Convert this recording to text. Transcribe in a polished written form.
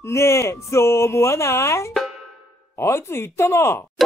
ねえ、そう思わない？あいつ言ったな。